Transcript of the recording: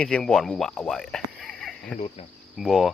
เสียงบ่อนบุบะไว้ มันหลุดนะ บ่